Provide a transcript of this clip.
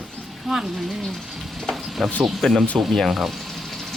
ฮ้อนค่ะนี่ น้ำซุปเป็นน้ำซุปอิหยังครับ